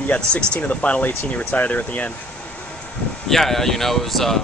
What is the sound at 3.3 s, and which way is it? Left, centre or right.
Speech, centre.